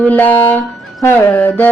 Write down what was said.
तुला हळद.